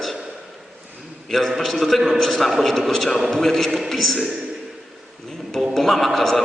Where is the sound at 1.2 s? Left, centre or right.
Centre.